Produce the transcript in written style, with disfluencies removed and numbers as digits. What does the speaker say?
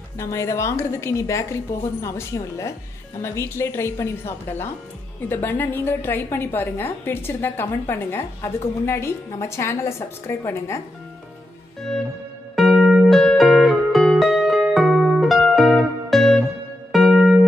நம்ம இதை வாங்குறதுக்கு இனி பேக்கரி போகணும்னு அவசியம் இல்லை. நம்ம வீட்டிலே ட்ரை பண்ணி சாப்பிடலாம். இந்த பண்ணை நீங்களும் ட்ரை பண்ணி பாருங்கள். பிடிச்சிருந்தா கமெண்ட் பண்ணுங்கள். அதுக்கு முன்னாடி நம்ம சேனலை சப்ஸ்கிரைப் பண்ணுங்கள்.